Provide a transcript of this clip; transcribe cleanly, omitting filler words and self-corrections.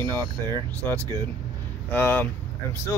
Knock there, so that's good. I'm still